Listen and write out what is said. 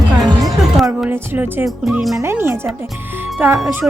কারণে। তো বর বলেছিল যে হুলির মেলায় নিয়ে যাবে। তো।